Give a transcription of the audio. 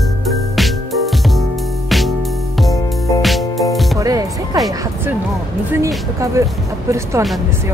これ世界初の水に浮かぶアップルストアなんですよ。